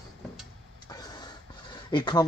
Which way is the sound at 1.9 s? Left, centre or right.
Centre.